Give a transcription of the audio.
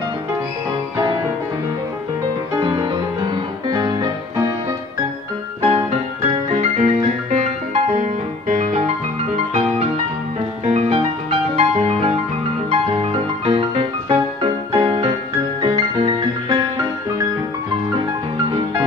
(no speech)